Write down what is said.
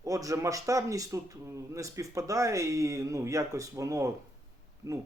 Отже, масштабність тут не співпадає і, ну, якось воно, ну,